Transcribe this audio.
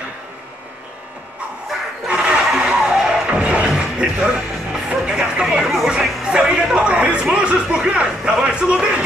Пітер? Я з тобою, мужик, все буде добре. Ти зможеш, бухай! Давай солоденько!